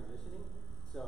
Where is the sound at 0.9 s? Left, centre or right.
Centre.